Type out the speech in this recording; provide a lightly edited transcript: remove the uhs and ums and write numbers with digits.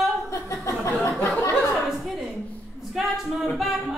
I wish I was kidding. Scratch my back, my